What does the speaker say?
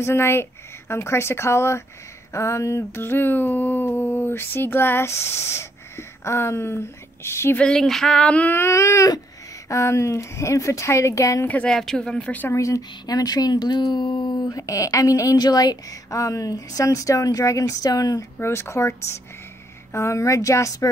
Tanzanite, Chrysocolla, blue sea glass, Shivalingam, Infinite again, because I have two of them for some reason, Ametrine, blue, Angelite, Sunstone, Dragonstone, Rose Quartz, Red Jasper.